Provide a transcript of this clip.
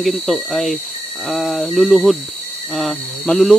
Ginto ay luluhod,